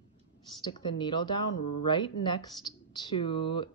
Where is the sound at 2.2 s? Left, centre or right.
Centre.